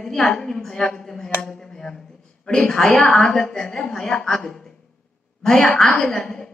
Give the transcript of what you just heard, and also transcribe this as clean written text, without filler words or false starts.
ಇದ್ದೀರಿ, ಆದ್ರೂ ನಿಮ್ಗೆ ಭಯ ಆಗುತ್ತೆ, ಭಯ ಆಗುತ್ತೆ, ಭಯ ಆಗುತ್ತೆ. ನೋಡಿ, ಭಯ ಆಗತ್ತೆ ಅಂದ್ರೆ ಭಯ ಆಗುತ್ತೆ, ಭಯ ಆಗಲ್ಲ ಅಂದ್ರೆ.